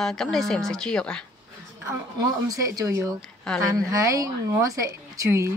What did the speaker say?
咁你食唔食豬肉啊？我唔食豬肉，但係我食豬。